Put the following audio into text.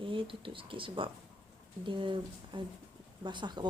Okay, tutup sikit sebab dia basah kat bawah.